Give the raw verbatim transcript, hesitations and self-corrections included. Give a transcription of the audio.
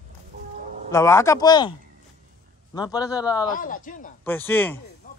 La vaca, pues. No me parece la, la... Ah, la china. Pues sí.